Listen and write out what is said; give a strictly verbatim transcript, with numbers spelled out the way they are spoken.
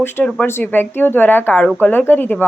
Poster ઉપર જે વ્યક્તિઓ દ્વારા કાળો કલર કરી દેવામાં.